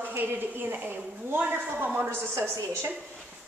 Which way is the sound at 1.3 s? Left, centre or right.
Right.